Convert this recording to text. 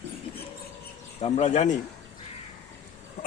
আমরা জানি।